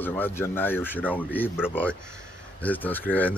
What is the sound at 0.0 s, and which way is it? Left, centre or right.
Speech, centre.